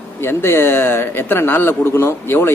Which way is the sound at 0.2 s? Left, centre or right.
Left.